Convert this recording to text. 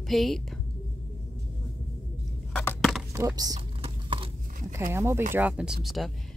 Peep. Whoops. Okay, I'm going to be dropping some stuff.